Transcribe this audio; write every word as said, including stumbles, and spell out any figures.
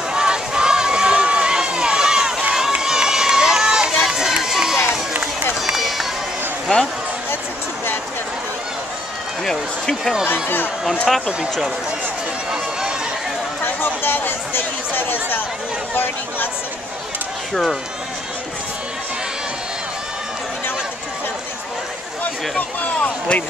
That's, that's a too bad penalty. Huh? That's a too bad penalty. Yeah, there's two penalties on top of each other. I hope that is, they use that as a learning lesson. Sure. Do we know what the two penalties were? Yeah. Late.